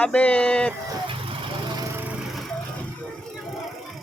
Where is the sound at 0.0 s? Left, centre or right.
Centre.